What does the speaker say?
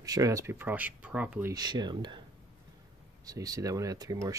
I'm sure it has to be properly shimmed. So you see that one had 3 more